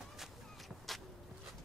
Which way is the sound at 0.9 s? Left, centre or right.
Centre.